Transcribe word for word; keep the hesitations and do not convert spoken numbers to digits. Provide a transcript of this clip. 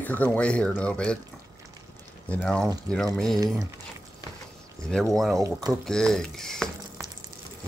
Cooking away here a little bit. You know, you know me. You never want to overcook eggs.